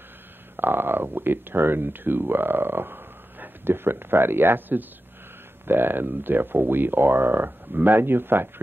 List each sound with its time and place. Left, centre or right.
0.6 s speech: right